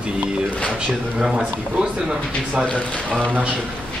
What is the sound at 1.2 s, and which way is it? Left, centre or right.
A man's voice, centre.